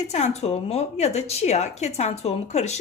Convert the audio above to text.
Keten tohumu ya da chia keten tohumu karışık.